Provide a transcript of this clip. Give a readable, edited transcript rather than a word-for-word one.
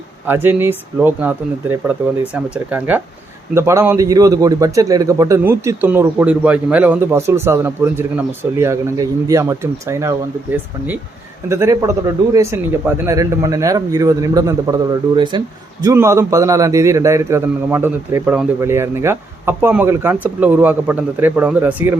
அஜனீஷ் லோக்நாத் இந்த திரைப்படத்துக்கு வந்து இசையமைச்சிருக்காங்க. இந்த படம் வந்து 20 கோடி பட்ஜெட்டில் எடுக்கப்பட்டு 190 கோடி ரூபாய்க்கு மேலே வந்து வசூல் சாதனை புரிஞ்சிருக்குன்னு நம்ம சொல்லி ஆகணுங்க. இந்தியா மற்றும் சைனாவை வந்து பேஸ் பண்ணி இந்த திரைப்படத்தோட டூரேஷன் நீங்கள் பார்த்தீங்கன்னா 2 மணி நேரம் 20 நிமிடம் தான் இந்த படத்தோட டூரேஷன். ஜூன் மாதம் 14ஆம் தேதி 2024 ஆண்டு வந்து திரைப்படம் வந்து வெளியாயிருந்துங்க. அப்பா மகள் கான்செப்டில் உருவாக்கப்பட்ட இந்த திரைப்படம் வந்து ரசிகர்.